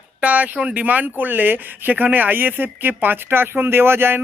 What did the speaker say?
একটা আসন ডিমান্ড করলে সেখানে আইএসএফকে 5টা আসন দেওয়া যায় না।